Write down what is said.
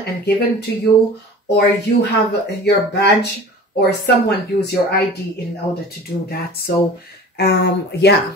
And given to you, or you have your badge, or someone use your ID in order to do that. So, yeah.